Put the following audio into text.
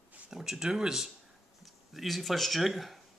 Then what you do is the EasyFletch jig.